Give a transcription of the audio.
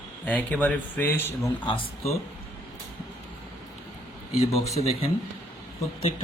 একেবারে ফ্রেশ এবং আস্ত। এই যে বক্সে দেখেন, প্রত্যেকটা।